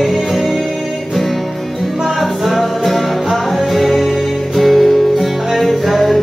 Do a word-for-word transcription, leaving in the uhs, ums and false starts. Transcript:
มาสลาย ให้ใจ